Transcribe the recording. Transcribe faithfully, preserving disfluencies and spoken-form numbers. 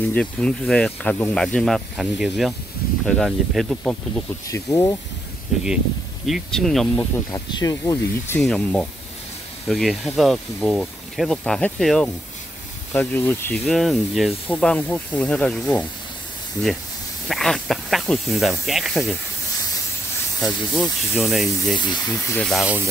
이제 분수대 가동 마지막 단계고요. 저희가 이제 배수 펌프도 고치고 여기 일 층 연못은 다 치우고 이제 이 층 연못 여기 해서 뭐 계속 다 했어요. 가지고 지금 이제 소방 호수 해가지고 이제 싹 다 닦고 있습니다. 깨끗하게 가지고 기존에 이제 이 분수대 나온.